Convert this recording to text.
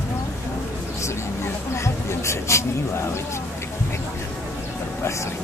Zřejmě je přečnívá, viď? Trpaslík.